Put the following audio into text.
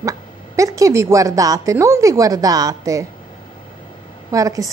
Ma perché vi guardate? Non vi guardate. Guarda che